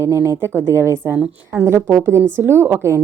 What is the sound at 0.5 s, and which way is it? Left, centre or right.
A woman's voice, right.